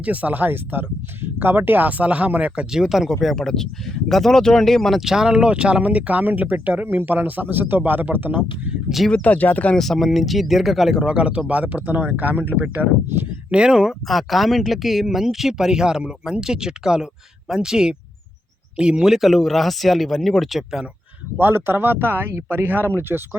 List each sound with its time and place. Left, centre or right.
0.0 s speech: right
2.7 s speech: centre; by 8.7 s right
9.0 s speech: left
9.7 s speech: centre
11.0 s speech: centre
13.5 s speech: centre
21.3 s speech: right